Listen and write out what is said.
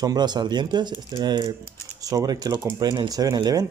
Sombras Ardientes, este sobre que lo compré en el 7-Eleven.